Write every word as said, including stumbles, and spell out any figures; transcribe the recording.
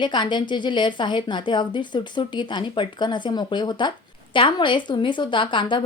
कांद्यांचे जे लेयर्स आहेत ना, ते अगदी सुटसुटीत आणि पटकन असे मोकळे होतात. त्यामुळेच तुम्ही सुद्धा कांदा.